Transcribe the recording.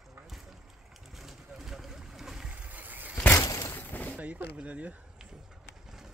Ahí está la finalidad.